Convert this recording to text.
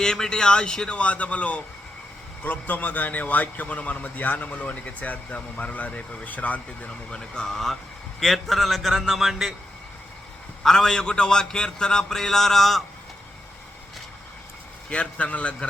ఏమిటి ఆశీర్వాదములో? క్లుప్తముగానే వాక్యమును మనము ధ్యానములోనికి చేద్దాము. మరలా రేపు విశ్రాంతి దినము కనుక కీర్తనల గ్రంథమండి, 61వ కీర్తన ప్రియులారా. కీర్తనల.